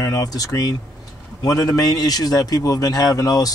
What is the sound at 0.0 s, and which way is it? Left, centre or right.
Speech, left.